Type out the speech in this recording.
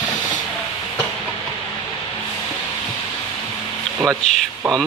Clutch pump.